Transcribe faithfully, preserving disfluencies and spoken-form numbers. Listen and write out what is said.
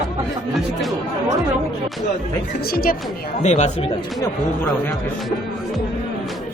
신제품이요? 네, 맞습니다. 청력 보호구라고 생각해 주시면.